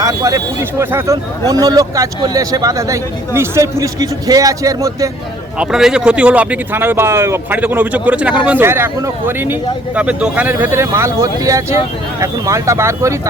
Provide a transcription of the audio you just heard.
তারপরে পুলিশ প্রশাসন অন্য লোক কাজ করলে এসে বাধা দেয়। নিশ্চয়ই পুলিশ কিছু খেয়ে আছে এর মধ্যে। আপনার এই যে ক্ষতি হলো, আপনি কি থানায় বা ফাঁড়িতে কোনো অভিযোগ করেছেন এখন পর্যন্ত? স্যার, এখনো করিনি, তবে দোকানের ভেতরে মাল ভর্তি আছে, এখন মালটা বার করি।